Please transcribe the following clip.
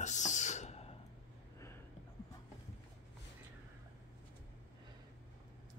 S.